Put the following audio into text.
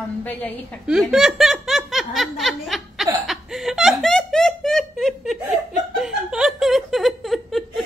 Bella hija tiene. Ándale.